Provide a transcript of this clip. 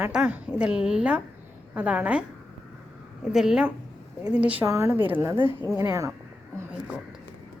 കേട്ടാ. ഇതെല്ലാം അതാണ്. ഇതെല്ലാം ഇതിന്റെ ഷാള് വരുന്നത് ഇങ്ങനെയാണ്. Oh my God.